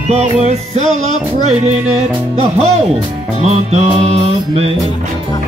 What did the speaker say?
But we're celebrating it the whole month of May.